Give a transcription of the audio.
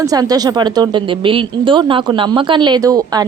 సంతోషపడుతూ ఉంటుంది. బిందు నాకు నమ్మకం లేదు అని.